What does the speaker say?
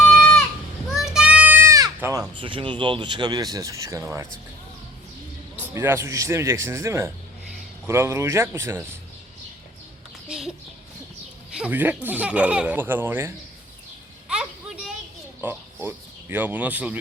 Burada. Tamam, suçunuz doldu, çıkabilirsiniz küçük hanım artık. Bir daha suç işlemeyeceksiniz değil mi? Kurallara uyacak mısınız? Uyacak mısınız kurallara? Bakalım oraya. Hep buraya gir. Ya bu nasıl bir...